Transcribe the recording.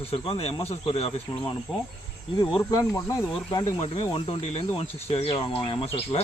இருக்கும். அந்த MSS courier office மூலமாக அனுப்புவோம். இது ஒரு பிளான்ட் மட்டும், இது ஒரு பிளான்ட்டுக்கு மட்டுமே 120லேருந்து 160 வரைக்கும் வாங்குவாங்க எம்எஸ்எஸ்ல.